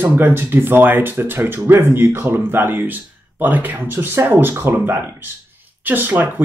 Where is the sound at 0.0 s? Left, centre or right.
Right.